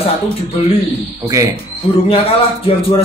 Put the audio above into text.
Satu dibeli. Oke. Burungnya kalah, yang juara.